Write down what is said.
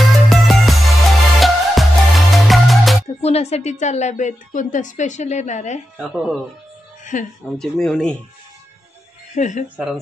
तर कुणासाठी चाललाय बेत? कोणता स्पेशल येणार आहे? हो, आमची मेहुणी. सरांसाठी.